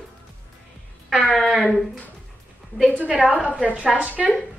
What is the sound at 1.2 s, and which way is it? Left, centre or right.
Speech, centre.